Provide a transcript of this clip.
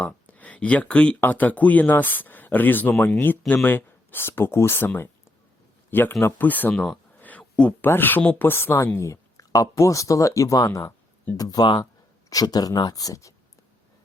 Який атакує нас різноманітними спокусами. Як написано у першому посланні апостола Івана 2:14.